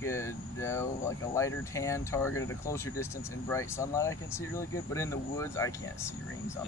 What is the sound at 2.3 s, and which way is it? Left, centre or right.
Speech, left.